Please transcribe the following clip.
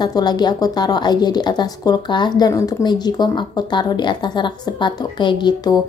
Satu lagi aku taruh aja di atas kulkas, dan untuk magicom aku taruh di atas rak sepatu kayak gitu.